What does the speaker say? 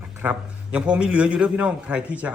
นะครับ ยังพอมีเหลืออยู่เด้อพี่น้องใครที่จะ